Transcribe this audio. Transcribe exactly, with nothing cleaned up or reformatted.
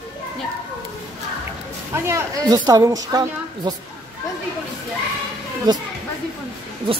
Nie. Ania, y, Zostałem oszukany. Ania. Zos- Wezwij policję. Zos- Wezwij policję.